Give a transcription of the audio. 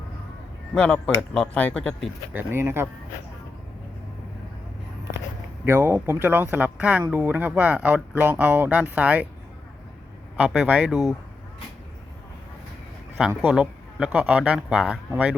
เมื่อเราเปิดหลอดไฟก็จะติดแบบนี้นะครับ เดี๋ยวผมจะลองสลับข้างดูนะครับ ว่าลองเอาด้านซ้าย เอาไปไว้ดู ฝั่งขั้วลบ แล้วก็เอาด้านขวามาไว้ดู